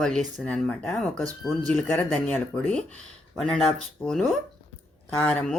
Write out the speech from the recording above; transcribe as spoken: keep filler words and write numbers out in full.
చేస్తున్నాను అనమాట. ఒక స్పూన్ జీలకర్ర ధనియాల పొడి, one and half spoon కారము.